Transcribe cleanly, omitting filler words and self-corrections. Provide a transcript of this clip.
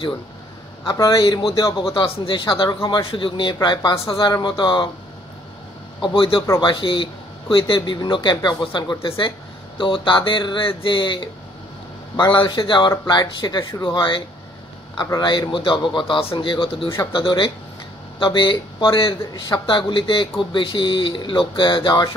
June. আপনারা এর মধ্যে অবগত আছেন যে সাধারণ ক্ষমার সুযোগ নিয়ে প্রায় 5,000-এর মতো অবৈধ প্রবাসী কুয়েতের বিভিন্ন ক্যাম্পে অবস্থান করতেছে। তো তাদের যে বাংলাদেশে যাওয়ার ফ্লাইট সেটা শুরু হয়, আপনারা এর মধ্যে অবগত আছেন যে গত 2 সপ্তাহ ধরে। তবে পরের সপ্তাহগুলিতে খুব বেশি লোক যাওয়ার।